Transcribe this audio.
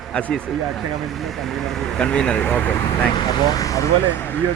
അസീസ്. ഈ action കമ്മിറ്റിന്റെ convener. Convener. Okay, thanks. അപ്പോൾ അതുപോലെ ഈ